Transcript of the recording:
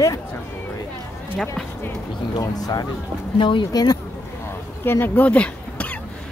Temple, right? Yep. You can go inside it? No, you cannot. Cannot go there.